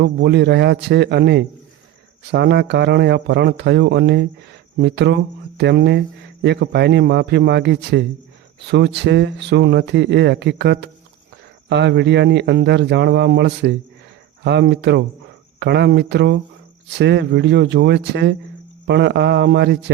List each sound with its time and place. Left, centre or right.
0.0 s speech: right